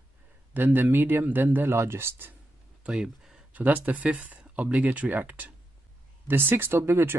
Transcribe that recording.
then the medium, then the largest. Tayyib. So that's the fifth obligatory act. The sixth obligatory